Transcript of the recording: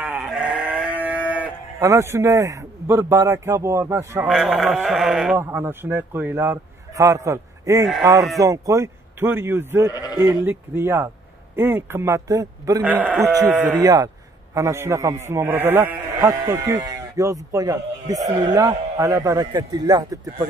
Ana shunday bir baraka bor, mashaalloh, mashaalloh. Ana shunday qo'ylar har xil. Eng arzon qo'y 450 riyal. Eng qimmati 1300 riyal. Ana shunaqa musulmon birodarlar, hattoki yozib qo'ygan bismillah ala barakatillah deb tepaga.